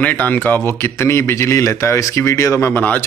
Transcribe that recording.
Ton का वो कितनी बिजली लेता है, इसकी वीडियो तो मैं बना।